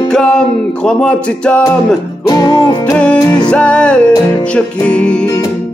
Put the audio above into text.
Comme, crois-moi petit homme, ouvre tes ailes, Chucky.